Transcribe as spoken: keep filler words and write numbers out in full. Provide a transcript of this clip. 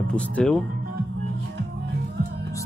Tu z tyłu. Tu z